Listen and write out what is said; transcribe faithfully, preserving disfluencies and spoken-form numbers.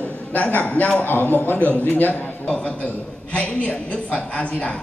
Đã gặp nhau ở một con đường duy nhất. Phật tử hãy niệm Đức Phật A Di Đà.